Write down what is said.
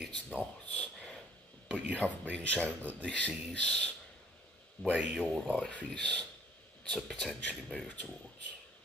It's not. But you haven't been shown that this is where your life is to potentially move towards.